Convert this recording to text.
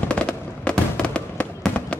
(no speech)